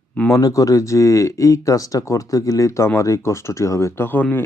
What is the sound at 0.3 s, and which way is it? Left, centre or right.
Speech, left.